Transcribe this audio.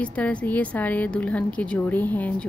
इस तरह से ये सारे दुल्हन के जोड़े हैं जो।